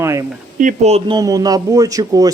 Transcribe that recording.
І по одному набойчику. Ось.